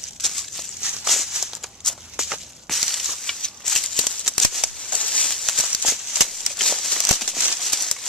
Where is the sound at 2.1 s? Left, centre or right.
Centre.